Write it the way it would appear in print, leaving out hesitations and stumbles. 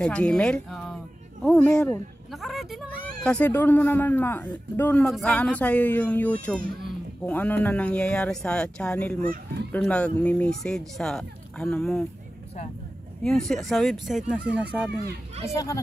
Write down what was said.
Sa Gmail? Oo. Oh, meron. Naka-ready naman yun. Kasi doon mo naman doon mag-ano sa'yo yung YouTube. Kung ano na nangyayari sa channel mo, doon mag-message sa ano mo. Sa? Yung sa website na sinasabi mo. Eh, saan ka?